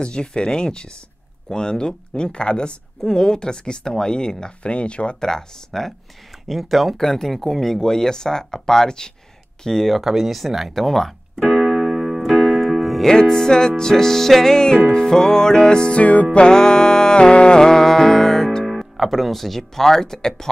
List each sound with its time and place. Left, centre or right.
0.0 s music: left
3.0 s music: centre
4.6 s speech: left
5.2 s speech: centre
7.0 s speech: centre
9.9 s speech: centre
11.7 s music: centre
13.0 s speech: left
14.5 s music: left
16.0 s music: left
16.3 s music: left
17.6 s music: centre
18.7 s speech: centre